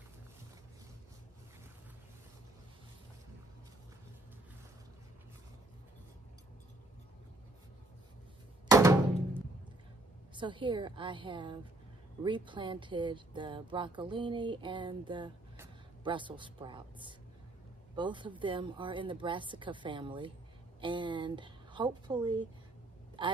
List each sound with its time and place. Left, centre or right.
8.6 s music: centre
10.3 s a woman's voice: centre